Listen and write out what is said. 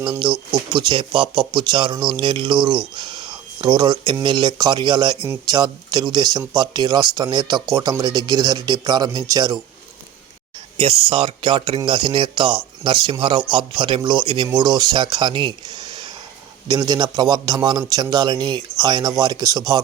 నందు ఉప్పు చేప పప్పుచారును నెల్లూరు రూరల్ ఎమ్మెల్యే కార్యాలయ ఇన్ఛార్జ్, తెలుగుదేశం పార్టీ రాష్ట్ర నేత కోటంరెడ్డి గిరిధర్ రెడ్డి ప్రారంభించారు. ఎస్ఆర్ క్యాటరింగ్ అధినేత నరసింహారావు ఆధ్వర్యంలో ఇది మూడో శాఖ అని, దినదిన ప్రవర్ధమానం చెందాలని ఆయన వారికి.